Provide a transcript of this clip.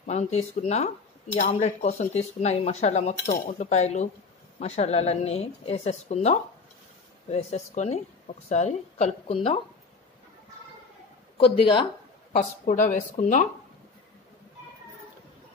మనం తీసుకున్న ఈ ఆమ్లెట్ కోసం తీసుకున్న ఈ మసాలా మొత్తం ఉల్లిపాయలు మసాలాలన్నీ వేసేసుకుందాం. వేసేసుకొని ఒకసారి కలుపుకుందాం. కొద్దిగా పసుపు కూడా వేసుకుందాం.